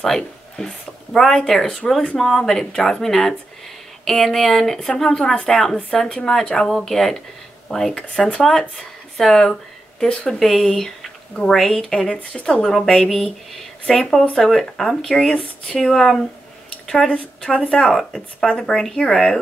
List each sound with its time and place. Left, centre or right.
0.0 s speech: centre
12.1 s speech: left
12.6 s speech: centre